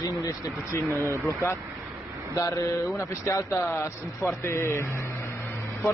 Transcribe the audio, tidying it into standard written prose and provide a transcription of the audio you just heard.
Terenul este puțin blocat, dar una peste alta sunt foarte, foarte.